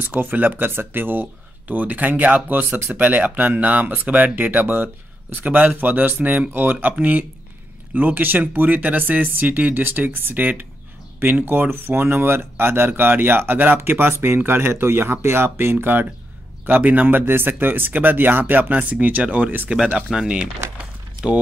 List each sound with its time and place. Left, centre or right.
0.0 s speech: right
20.2 s speech: right